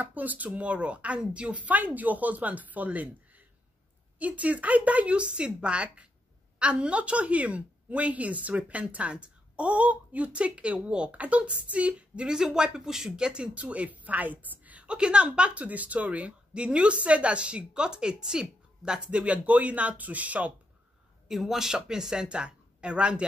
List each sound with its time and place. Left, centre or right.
0.0 s speech: right
12.4 s speech: centre
19.0 s speech: right
21.3 s speech: centre; by 23.2 s right